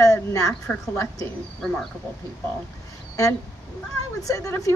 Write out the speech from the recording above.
A knack for collecting remarkable people. And I would say that a few